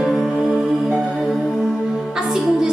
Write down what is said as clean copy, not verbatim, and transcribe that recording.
A segunda